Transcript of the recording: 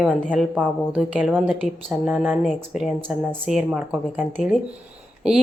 ಒಂದು ಹೆಲ್ಪ್ ಆಗ್ಬೋದು. ಕೆಲವೊಂದು ಟಿಪ್ಸನ್ನು, ನನ್ನ ಎಕ್ಸ್ಪೀರಿಯೆನ್ಸನ್ನು ಶೇರ್ ಮಾಡ್ಕೋಬೇಕಂತೇಳಿ. ಈ.